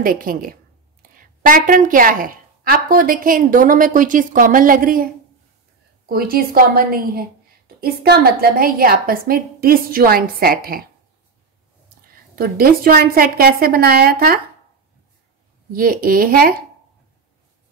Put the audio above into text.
देखेंगे पैटर्न क्या है। आपको देखें इन दोनों में कोई चीज कॉमन लग रही है? कोई चीज कॉमन नहीं है, तो इसका मतलब है ये आपस में डिसजॉइंट सेट है। तो डिसजॉइंट सेट कैसे बनाया था? ये ए है।